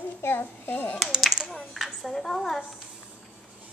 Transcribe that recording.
Okay, come on, set it all up.